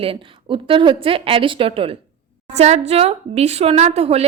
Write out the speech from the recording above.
উত্তর হচ্ছে অ্যারিস্টটল। আচার্য বিশ্বনাথ হলেন।